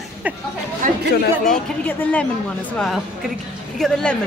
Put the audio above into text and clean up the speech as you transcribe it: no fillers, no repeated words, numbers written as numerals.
And can you get the lemon one as well? Can you get the lemon?